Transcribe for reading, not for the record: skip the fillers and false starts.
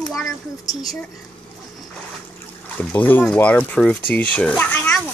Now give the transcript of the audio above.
Waterproof t-shirt. The blue waterproof t-shirt. Yeah, I have one.